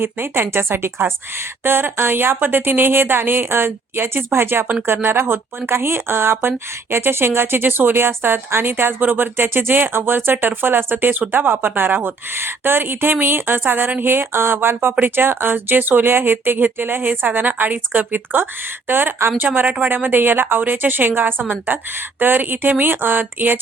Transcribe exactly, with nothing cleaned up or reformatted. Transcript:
नाही त्यांच्यासाठी खास. तर या पद्धतीने हे दाणे याचीच भाजी आपण करणार आहोत. पण काही आपण याच्या शेंगाचे जे सोले असतात आणि त्याचबरोबर त्याचे जे वरचं टरफल असतं ते सुद्धा वापरणार आहोत. तर इथे मी साधारण हे वालपापडीच्या जे सोले आहेत ते घेतलेले आहे साधारण अडीच कप इतकं. तर आमच्या मराठवाड्यामध्ये याला आवऱ्याच्या शेंगा असं म्हणतात. तर इथे मी याचे.